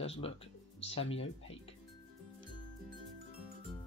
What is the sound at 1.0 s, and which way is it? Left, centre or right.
Speech, left.